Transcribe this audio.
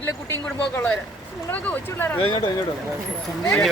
കുട്ടിയും കുടുംബമൊക്കെ ഉള്ളവര്. നിങ്ങളൊക്കെ കൊച്ചു പിള്ളേരാണ്. ഇങ്ങോട്ടോ ഇങ്ങോട്ടോ.